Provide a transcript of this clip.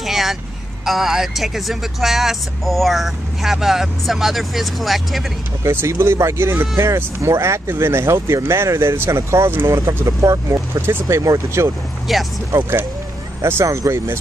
Can take a Zumba class or have some other physical activity. Okay, so you believe by getting the parents more active in a healthier manner that it's going to cause them to want to come to the park more, participate more with the children? Yes. Okay. That sounds great, miss.